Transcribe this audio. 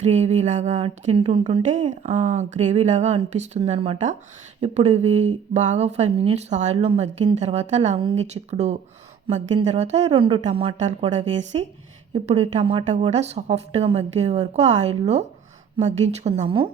Gravy లాగా తింటుంటుంటే gravy లాగా అనిపిస్తుంది అనమాట. ఇప్పుడు ఇవి బాగా 5 మినిట్స్ ఆయిల్లో మగ్గిన తర్వాత, లవంగి చిక్కుడు మగ్గిన తర్వాత 2 టమాటాలు కూడా వేసి ఇప్పుడు ఈ టమాటా కూడా సాఫ్ట్గా మగ్గే వరకు ఆయిల్లో మగ్గించుకుందాము.